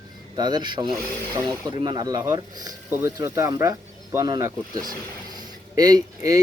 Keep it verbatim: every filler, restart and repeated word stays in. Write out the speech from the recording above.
তাদের সম সমপরিমাণ আল্লাহর পবিত্রতা আমরা বর্ণনা করতেছি। এই এই।